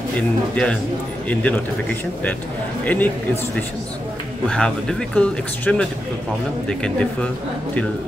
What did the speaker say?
In their notification that any institutions who have a difficult, extremely difficult problem, they can defer till